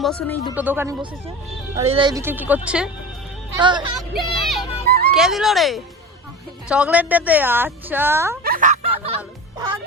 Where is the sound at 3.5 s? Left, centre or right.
Centre.